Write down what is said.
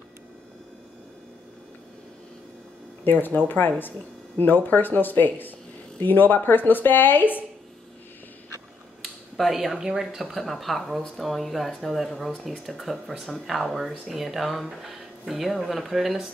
There is no privacy, no personal space. Do you know about personal space? But yeah, I'm getting ready to put my pot roast on. You guys know that the roast needs to cook for some hours. And yeah, we're gonna put it in the